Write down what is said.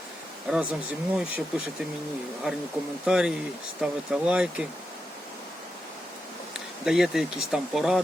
Разом зі мною, що пишете мені гарні коментарі, ставите лайки, даєте якісь там поради.